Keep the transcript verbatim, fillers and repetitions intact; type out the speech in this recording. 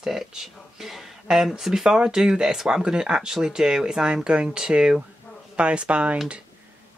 Stitch. Um, so before I do this, what I'm gonna actually do is I'm going to bias bind.